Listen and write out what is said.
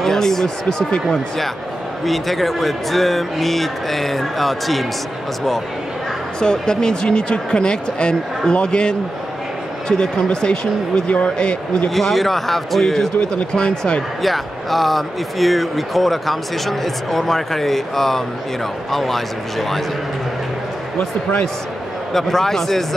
Only with specific ones? Yeah. We integrate with Zoom, Meet, and Teams as well. So that means you need to connect and log in to the conversation with your cloud? You don't have to. Or you just do it on the client side? Yeah. If you record a conversation, it's automatically analyze and visualize it. What's the price? The price is